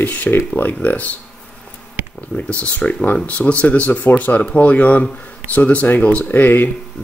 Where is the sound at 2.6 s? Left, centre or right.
Left.